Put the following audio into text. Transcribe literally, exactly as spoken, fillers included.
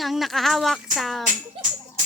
Ang nakahawak sa.